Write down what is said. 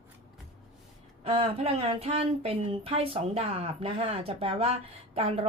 พลังงานท่านเป็นไพ่สองดาบนะคะจะแปลว่าการร